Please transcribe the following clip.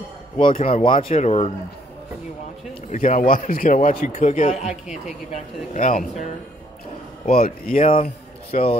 Well, can I watch it or? Can you watch it? Can I watch? Can I watch you cook it? I can't take you back to the kitchen, sir. Well, yeah. So.